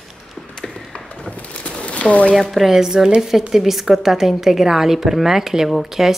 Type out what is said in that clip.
Poi ha preso le fette biscottate integrali per me, che le avevo chiesto.